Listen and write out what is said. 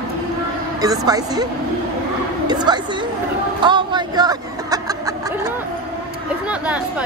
Is it spicy? It's spicy? Oh my god. It's not that spicy.